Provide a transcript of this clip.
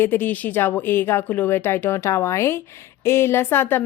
သတိရှိကြဖို့ AA ကခုလိုပဲတိုက်တွန်းထားပါတယ်။ AA လက်စသတ်